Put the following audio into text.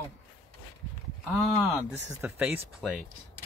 Ah, this is the faceplate.